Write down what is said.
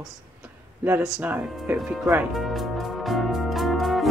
Let us know. It would be great.